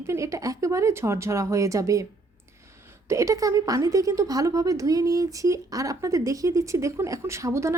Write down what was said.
এটা একেবারে ঝরঝরা হয়ে যাবে। তো এটাকে আমি পানি দিয়ে কিন্তু ভালোভাবে ধুয়ে নিয়েছি। আর আপনাদের দেখিয়ে দিচ্ছি, দেখুন এখন সাবুদানা।